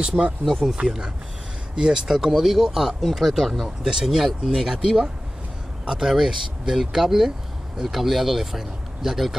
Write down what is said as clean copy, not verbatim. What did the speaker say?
Misma no funciona. Y es tal como digo, a un retorno de señal negativa a través del cable, el cableado de freno, ya que el